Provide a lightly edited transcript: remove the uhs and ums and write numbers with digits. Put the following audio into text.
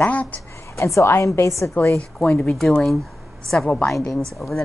That. And so I am basically going to be doing several bindings over the